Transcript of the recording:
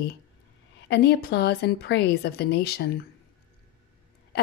and the applause and praise of the nation.